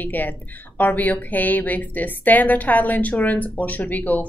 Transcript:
Get? Are we okay with the standard title insurance or should we go